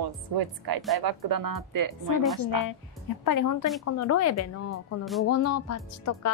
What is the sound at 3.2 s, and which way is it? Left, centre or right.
Speech, left.